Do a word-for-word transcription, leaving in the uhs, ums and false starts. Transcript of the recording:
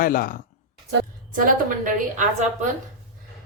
चला तर मंडळी, आज आपण.